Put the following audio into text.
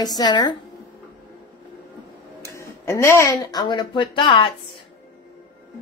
Center. And then I'm going to put dots.